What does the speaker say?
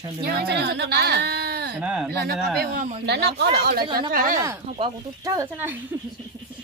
Nhưng mà cho nó nè. Lỡ nó có là cho nó có không có cũng tôi trơ thế này.